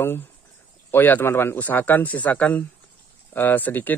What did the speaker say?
Oh ya teman-teman, usahakan sisakan sedikit.